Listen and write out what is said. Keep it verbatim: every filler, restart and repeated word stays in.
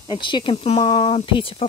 And chicken for Mom, pizza for